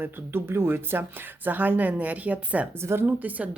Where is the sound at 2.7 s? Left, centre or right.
Right.